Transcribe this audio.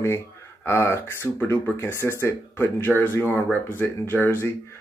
Me? Super duper consistent, putting Jersey on, representing Jersey.